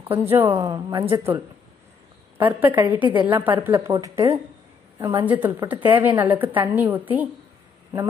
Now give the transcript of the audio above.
கொஞ்சம் மஞ்சத்தூள், பருப்பை கழுவிட்டு இதெல்லாம் பருப்பில் போட்டுட்டு மஞ்சத்தூள் போட்டு தேவையான அளவுக்கு தண்ணி ஊற்றி நம்ம.